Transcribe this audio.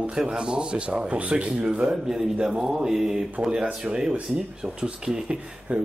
Montrer vraiment, C'est ça, pour ceux qui le veulent, bien évidemment, et pour les rassurer aussi sur tout ce qui est.